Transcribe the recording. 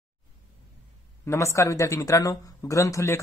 नमस्कार विद्यार्थी मित्रांनो, ग्रंथलेखन.